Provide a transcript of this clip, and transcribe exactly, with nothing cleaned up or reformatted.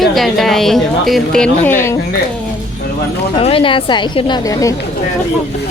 จังใดตื่นเต้นแฮง โอ้ยน่าใสขึ้นแล้วเดี๋ยวนี้